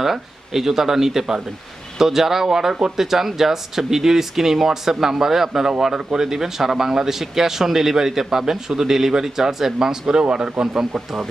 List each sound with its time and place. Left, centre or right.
0.0 s speech: centre
10.7 s speech: centre